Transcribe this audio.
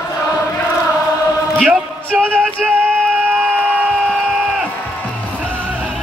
역전하자!